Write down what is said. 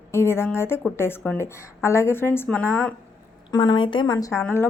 ఈ విధంగా అయితే కుట్టేసుకోండి. అలాగే ఫ్రెండ్స్, మనమైతే మన ఛానల్లో.